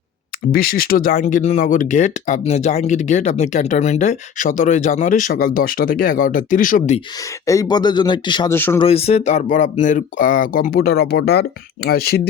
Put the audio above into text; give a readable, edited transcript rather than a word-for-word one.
বিশিষ্ট জাহাঙ্গীরনগর গেট, আপনি জাহাঙ্গীর গেট, আপনি ক্যান্টনমেন্টে 17ই জানুয়ারি সকাল 10টা থেকে 11টা 30 অবধি। এই পদের জন্য একটি সাজেশন রয়েছে। তারপর আপনার কম্পিউটার অপারেটর সিদ্ধি।